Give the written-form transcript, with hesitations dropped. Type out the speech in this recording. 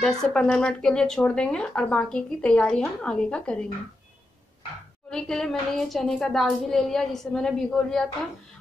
10 से 15 मिनट के लिए छोड़ देंगे और बाकी की तैयारी हम आगे का करेंगे। चोली के लिए मैंने ये चने का दाल भी ले लिया जिसे मैंने भिगो लिया था।